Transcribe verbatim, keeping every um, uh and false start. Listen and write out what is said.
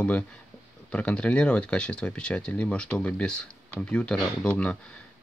Проконтролировать качество печати, либо чтобы без компьютера удобно.